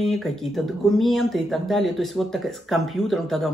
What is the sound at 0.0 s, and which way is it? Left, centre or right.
Speech, centre.